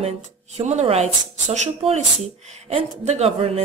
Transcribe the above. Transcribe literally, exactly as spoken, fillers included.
Human rights, social policy, and the governance.